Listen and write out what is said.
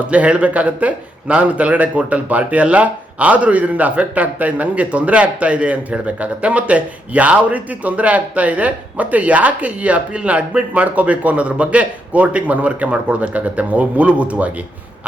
ಮೊದಲೇ ಹೇಳಬೇಕಾಗತ್ತೆ, ನಾನು ಕೆಳಗಡೆ ಕೋರ್ಟಲ್ಲಿ ಪಾರ್ಟಿ ಅಲ್ಲ, ಆದರೂ ಇದರಿಂದ ಅಫೆಕ್ಟ್ ಆಗ್ತಾ ಇದೆ, ನನಗೆ ತೊಂದರೆ ಆಗ್ತಾ ಇದೆ ಅಂತ ಹೇಳಬೇಕಾಗತ್ತೆ. ಮತ್ತು ಯಾವ ರೀತಿ ತೊಂದರೆ ಆಗ್ತಾ ಇದೆ ಮತ್ತು ಯಾಕೆ ಈ ಅಪೀಲ್ನ ಅಡ್ಮಿಟ್ ಮಾಡ್ಕೋಬೇಕು ಅನ್ನೋದ್ರ ಬಗ್ಗೆ ಕೋರ್ಟಿಗೆ ಮನವರಿಕೆ ಮಾಡ್ಕೊಳ್ಬೇಕಾಗತ್ತೆ ಮೂಲಭೂತವಾಗಿ.